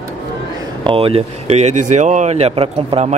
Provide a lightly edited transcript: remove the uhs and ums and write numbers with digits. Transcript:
Olha, eu ia dizer, olha, pra comprar mais.